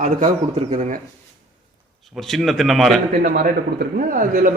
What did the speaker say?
அதுக்காக கொடுத்துருக்குதுங்க. சூப்பர். சின்ன தென்னை மரம். சின்ன தென்னை மரம் கொடுத்துருக்குங்க. அதில்.